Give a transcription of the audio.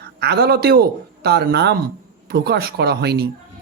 আদালতেও তার নাম প্রকাশ করা হয়নি।